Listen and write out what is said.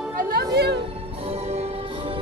I love you.